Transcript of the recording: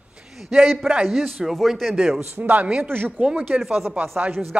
E aí, para isso, eu vou entender os fundamentos de como que ele faz a passagem, os